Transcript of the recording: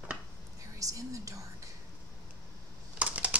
Aries, in the dark.